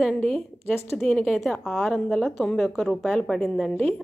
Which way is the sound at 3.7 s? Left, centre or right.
Left.